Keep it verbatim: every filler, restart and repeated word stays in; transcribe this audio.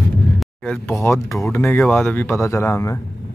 बहुत ढूंढने के बाद अभी पता चला हमें।